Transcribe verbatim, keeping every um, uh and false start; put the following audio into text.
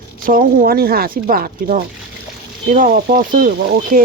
สองหัวนี่ห้าสิบบาทพี่น้อง พี่น้องว่าพ่อซื้อว่าโอเค